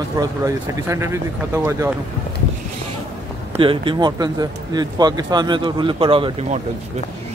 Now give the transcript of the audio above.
थोड़ा थोड़ा ये सिटी सेंटर भी दिखाता हुआ जा रहा हूँ। ये टिम हॉर्टन्स है, ये पाकिस्तान में तो रूल पड़ा हुआ है टिम हॉर्टन्स पे।